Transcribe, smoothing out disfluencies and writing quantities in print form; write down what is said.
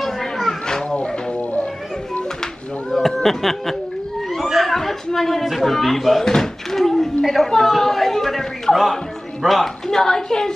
Oh boy. You don't go. How much money? Is it for V-Bucks? I don't know. It's whatever you want. Brock. Brock. No, I can't.